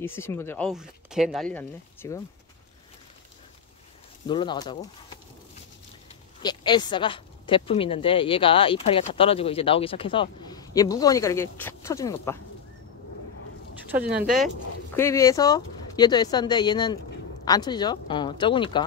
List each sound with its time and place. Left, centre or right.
0.0 s speech: centre
4.3 s speech: centre
6.4 s speech: centre
13.9 s speech: centre
15.0 s speech: centre